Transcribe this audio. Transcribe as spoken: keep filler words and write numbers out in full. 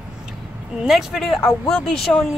Next video, I will be showing you.